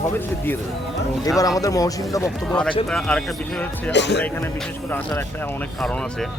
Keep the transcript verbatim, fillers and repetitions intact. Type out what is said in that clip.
হবে সে দিয়ে দেবে। এবার আমাদের মহসিনদা বক্তব্য রাখছেন। আরেকটা আরেকটা বিষয় হচ্ছে, আমরা এখানে বিশেষ করে আসার একটা অনেক কারণ আছে।